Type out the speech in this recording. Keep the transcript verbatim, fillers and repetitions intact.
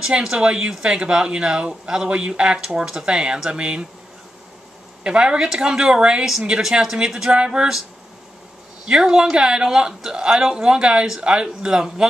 Change the way you think about, you know, how the way you act towards the fans. I mean, if I ever get to come to a race and get a chance to meet the drivers, you're one guy I don't want, I don't, one guy's, I, the one.